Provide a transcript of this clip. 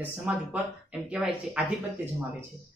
સમાજ ઉપર એમ કહેવાય છે આધિપત્ય જમાવે છે.